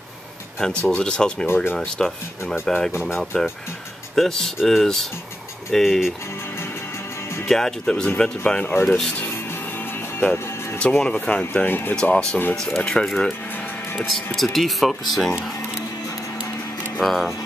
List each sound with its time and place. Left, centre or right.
0.6 s speech: centre
1.5 s speech: left
2.6 s speech: centre
7.4 s speech: centre
8.8 s speech: centre
10.8 s speech: centre
11.6 s speech: left
11.9 s speech: centre
17.0 s speech: centre